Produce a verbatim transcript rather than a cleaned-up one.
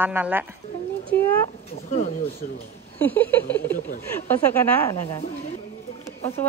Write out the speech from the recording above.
านนั้นแหละこんにちは。お魚の匂いしてるわ。お魚なんだ。お。